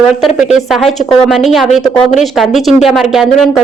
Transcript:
વળતર પેટે સહાય ચૂકવવામાં નહીં આવે તો કોંગ્રેસ ગાંધી ચિંધ્યા માર્ગે આંદોલન.